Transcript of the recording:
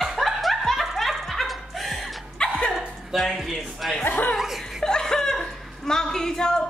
Thank you, Stacey. Mom, can you tell?